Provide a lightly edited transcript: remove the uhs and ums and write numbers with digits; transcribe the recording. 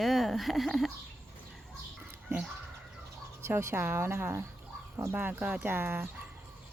อ เนี่ย เช้าๆนะคะพ่อบ้านก็จะ